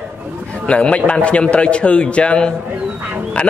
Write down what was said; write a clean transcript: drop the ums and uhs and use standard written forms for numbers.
ណា មិនបានខ្ញុំត្រូវឈឺអញ្ចឹង។ អា